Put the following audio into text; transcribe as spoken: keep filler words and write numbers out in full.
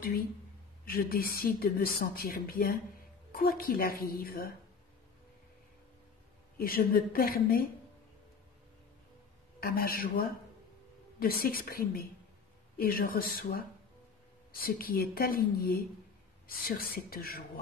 Je décide de me sentir bien, quoi qu'il arrive. Et je me permets à ma joie de s'exprimer et je reçois ce qui est aligné sur cette joie.